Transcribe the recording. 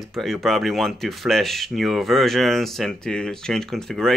You probably want to flash new versions and to change configuration.